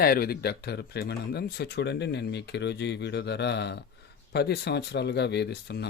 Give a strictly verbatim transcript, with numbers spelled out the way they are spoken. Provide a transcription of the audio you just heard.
Ayurvedic doctor Premanandam. So చూడండి, నేను మీకు ఈరోజు ఈ వీడియో ద్వారా పది సంవత్సరాలుగా వేధిస్తున్న.